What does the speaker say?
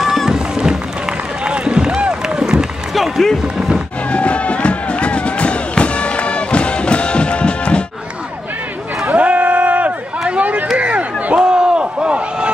Let's go, G! Pass! High load again! Ball! Ball!